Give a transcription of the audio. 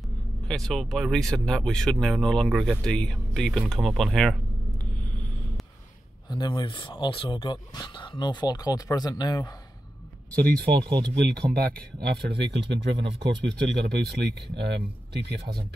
Okay, so by resetting that, we should now no longer get the beeping come up on here. And then we've also got no fault codes present now. So these fault codes will come back after the vehicle's been driven. Of course, we've still got a boost leak. DPF hasn't